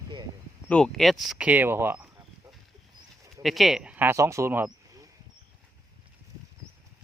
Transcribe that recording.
ลูก SK บ่พ่อ SK 520ครับ